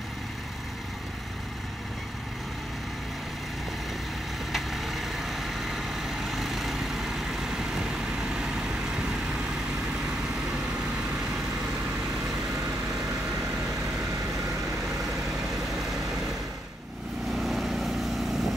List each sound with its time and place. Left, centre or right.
4.5 s vehicle: centre
17.4 s vehicle: centre